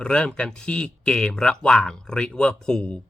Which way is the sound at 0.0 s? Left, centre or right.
Centre.